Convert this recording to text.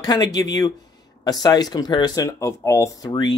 Kind of give you a size comparison of all three.